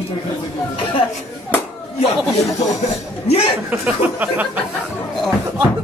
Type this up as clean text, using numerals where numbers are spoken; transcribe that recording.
Ja pierdolę. Nie!